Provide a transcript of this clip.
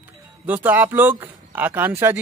दोस्तों आप लोग आकांक्षा जी।